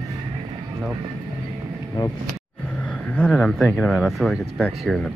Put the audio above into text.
Nope. Nope. Now that I'm thinking about it, I feel like it's back here in the